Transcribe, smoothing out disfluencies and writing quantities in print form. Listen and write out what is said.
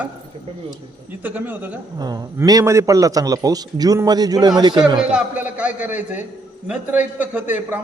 इथं कमी होतं का? मे मध्ये पडला चांगला पाऊस, जून मध्ये जुलैमध्ये कमी होता. आपल्याला काय करायचंय, नत्रयुक्त खते.